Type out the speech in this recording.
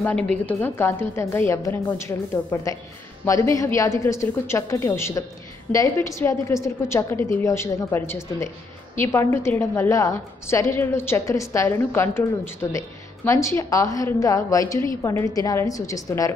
చర్మాన్ని బిగుతుగా, కాంతివంతంగా, యవ్వనంగా ఉంచడంలో తోడ్పడతాయి. మధుమేహ వ్యాధిగ్రస్తులకు చక్కటి ఔషధం. డయాబెటీస్ వ్యాధిగ్రస్తులకు చక్కటి దివ్య ఔషధంగా పనిచేస్తుంది. ఈ పండు తినడం వల్ల శరీరంలో చక్కెర స్థాయిలను కంట్రోల్లో ఉంచుతుంది. మంచి ఆహారంగా వైద్యులు ఈ పండుని తినాలని సూచిస్తున్నారు.